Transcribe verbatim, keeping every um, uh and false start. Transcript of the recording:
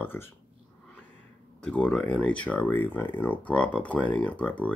To go to an N H R A event, you know, proper planning and preparation.